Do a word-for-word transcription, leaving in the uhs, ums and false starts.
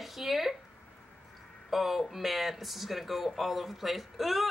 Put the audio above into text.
Here. Oh man, this is gonna go all over the place. Ugh.